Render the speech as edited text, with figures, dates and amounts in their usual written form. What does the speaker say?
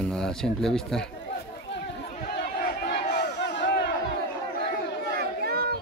A simple vista.